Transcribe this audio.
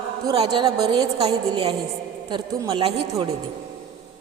तू राजाला बरेच काही दिले आहेस, तर तू मलाही थोडे दे.